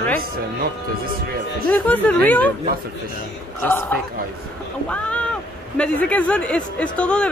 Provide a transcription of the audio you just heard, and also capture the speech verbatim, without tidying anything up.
This uh, not this real fish. This was the real? Puffer fish. Just fake eyes. Wow. Me dice que eso es, es todo de